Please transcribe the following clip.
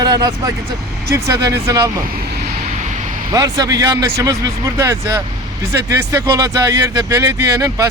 Asmak için kimseden izin almam. Varsa bir yanlışımız biz buradayız ya. Bize destek olacağı yerde belediyenin.